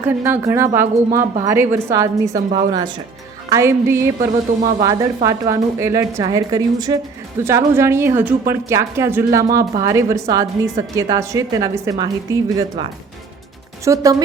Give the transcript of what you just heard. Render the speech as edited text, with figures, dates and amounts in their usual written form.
ઉત્તરાખંડના ઘણા ભાગોમાં ભારે વરસાદની સંભાવના છે. આઈએમડીએ પર્વતોમાં વાદળ ફાટવાનું એલર્ટ જાહેર કર્યું છે. તો ચાલો જાણીએ હજુ પણ કયા કયા જિલ્લામાં ભારે વરસાદની શક્યતા છે તેના વિશે માહિતી વિગતવાર. જો તમે